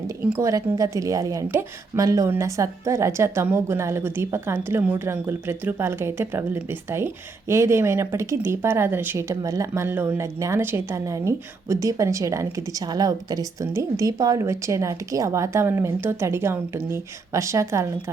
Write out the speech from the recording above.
ఇంకో రకంగా తెలియాలి అంటే మనలో ఉన్న సత్వ రజ తమో గుణాలకు దీపకాంతిలో మూడు రంగులు ప్రతిరూపాలుగా అయితే ప్రవలంబిస్తాయి. ఏదేమైనప్పటికీ దీపారాధన చేయటం వల్ల మనలో ఉన్న జ్ఞాన చైతన్యాన్ని ఉద్దీపన చేయడానికి ఇది చాలా ఉపకరిస్తుంది. దీపావళి వచ్చే నాటికి ఆ వాతావరణం ఎంతో తడిగా ఉంటుంది, వర్షాకాలం.